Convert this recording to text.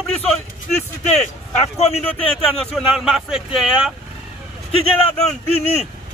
Konplisite ak kominote entènasyonal malfektè a ki gen ladan l BINUH.